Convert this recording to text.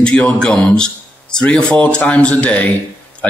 Into your gums 3 or 4 times a day.